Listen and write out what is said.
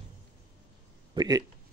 It.